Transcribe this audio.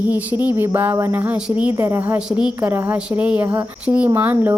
Shri ವಿಭಾವನಃ ಶ್ರೀಧರಃ ಶ್ರೀಕರಃ ಶ್ರೇಯಃ Shriman.